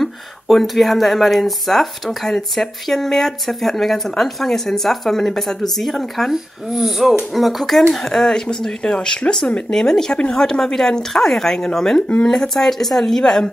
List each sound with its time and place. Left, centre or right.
0.0 s speech: centre
6.3 s speech: centre
10.1 s speech: left
10.4 s speech: centre